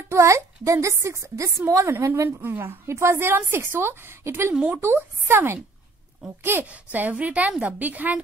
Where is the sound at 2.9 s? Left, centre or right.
Right.